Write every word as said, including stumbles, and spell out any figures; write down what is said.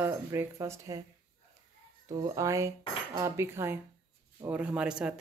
Breakfast है, तो आएँ आप भी खाएं और हमारे साथ।